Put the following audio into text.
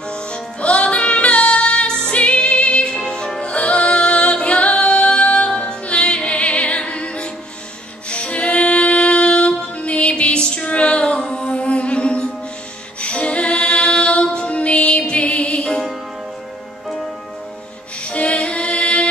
For the mercy of your plan, help me be strong. Help me be.